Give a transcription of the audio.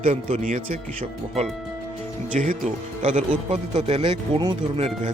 সিদ্ধান্ত নিয়েছে কৃষক মহল। যেহেতু তাদের উৎপাদিত তেলে কোনো ধরনের।